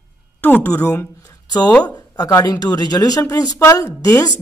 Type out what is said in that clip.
2 2 room. So according to resolution principle, this